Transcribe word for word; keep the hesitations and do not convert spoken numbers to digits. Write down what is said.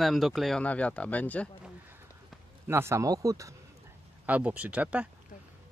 Doklejona wiata będzie na samochód albo przyczepę. Tak.